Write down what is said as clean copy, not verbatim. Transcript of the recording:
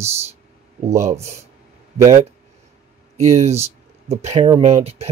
love. That is the paramount.